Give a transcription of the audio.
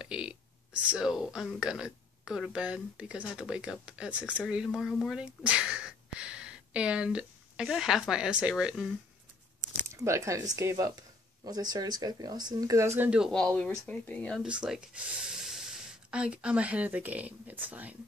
8, so I'm gonna go to bed because I have to wake up at 6:30 tomorrow morning. And I got half my essay written, but I kind of just gave up once I started Skyping Austin, because I was gonna do it while we were Skyping, and I'm just like, I'm ahead of the game, it's fine.